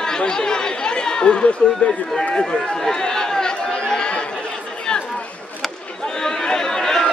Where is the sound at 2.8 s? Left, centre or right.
Centre.